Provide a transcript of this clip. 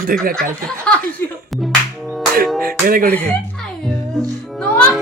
കളിക്കും. ഇങ്ങനെ കൊടുക്ക്. അയ്യോ.